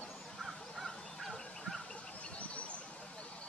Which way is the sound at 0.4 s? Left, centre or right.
Centre.